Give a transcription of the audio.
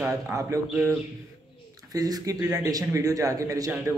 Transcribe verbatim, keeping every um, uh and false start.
आप लोग फिज़िक्स की प्रेजेंटेशन वीडियो जाके मेरे चैनल पे।